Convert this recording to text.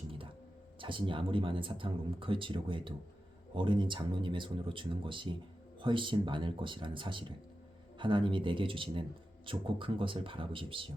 자신이 아무리 많은 사탕을 움켜쥐려고 해도 어른인 장로님의 손으로 주는 것이 훨씬 많을 것이라는 사실을, 하나님이 내게 주시는 좋고 큰 것을 바라보십시오.